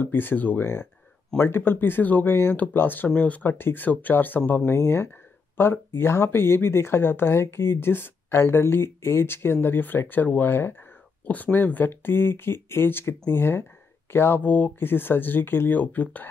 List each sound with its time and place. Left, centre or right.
0.0 s speech: left